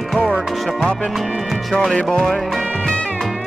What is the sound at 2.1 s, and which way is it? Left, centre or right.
Music, centre.